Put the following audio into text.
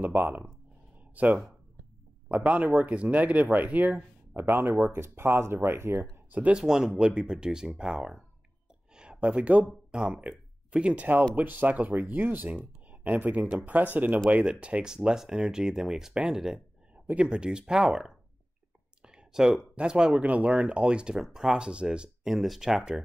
The bottom. So my boundary work is negative right here. My boundary work is positive right here. So this one would be producing power. But if we can tell which cycles we're using, and if we can compress it in a way that takes less energy than we expanded it, we can produce power. So that's why we're going to learn all these different processes in this chapter.